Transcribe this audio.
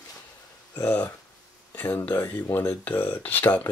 And he wanted to stop